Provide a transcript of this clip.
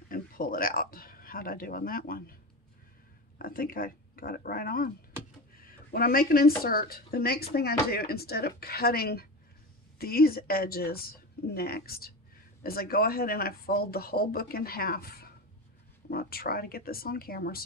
And pull it out. How'd I do on that one? I think I got it right on. When I make an insert, the next thing I do, instead of cutting these edges next, is I go ahead and I fold the whole book in half. I'm going to try to get this on camera so